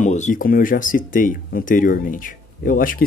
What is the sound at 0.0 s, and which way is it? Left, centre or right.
Speech, left.